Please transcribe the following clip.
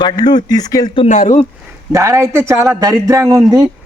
వడ్లు తీసుకెళ్తున్నారు. దారి అయితే చాలా దరిద్రంగా ఉంది.